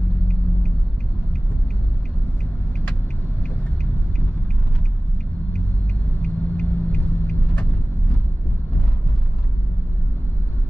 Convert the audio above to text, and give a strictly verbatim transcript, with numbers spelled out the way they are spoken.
(no speech)